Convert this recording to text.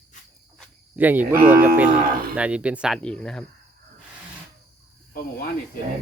เลี้ยงอีกบ่โดนก็เป็นน่าจะเป็นสัตว์อีกนะครับ เพราะเมื่อวานนี่เสีย